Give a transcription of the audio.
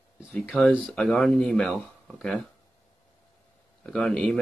It's because I got an email, okay? I got an email.